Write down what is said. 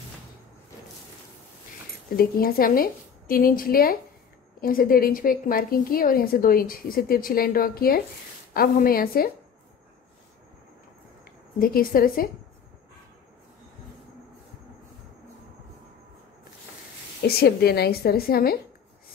तो देखिए यहाँ से हमने 3 इंच लिया है, यहाँ से 1.5 इंच पे एक मार्किंग की है और यहाँ से 2 इंच इसे तिरछी लाइन ड्रॉ किया है। अब हमें यहाँ से देखिए इस तरह से इस शेप देना है, इस तरह से हमें।